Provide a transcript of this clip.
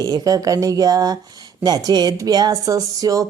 ഏകകണിക. ന ചേദ്വ്യാസസ്യോ.